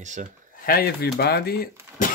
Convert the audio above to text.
Hi everybody.